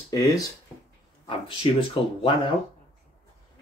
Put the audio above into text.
Is, I assume it's called Wanao.